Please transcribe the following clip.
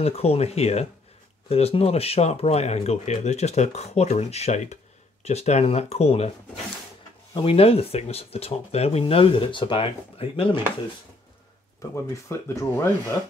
In the corner here, there's not a sharp right angle here, there's just a quadrant shape just down in that corner. And we know the thickness of the top there, we know that it's about 8 millimeters. But when we flip the drawer over,